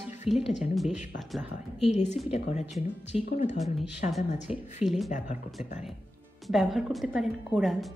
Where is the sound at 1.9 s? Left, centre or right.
Left.